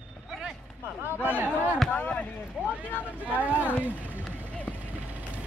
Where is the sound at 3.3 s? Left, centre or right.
Right.